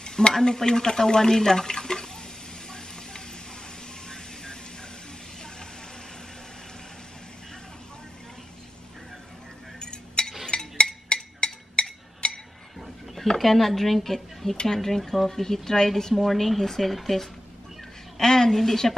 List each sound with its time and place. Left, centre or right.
0.0 s stir: left
0.3 s speech: centre
1.8 s water: left
9.8 s cutlery: left
10.5 s a sound: left
13.4 s speech: centre
18.1 s speech: centre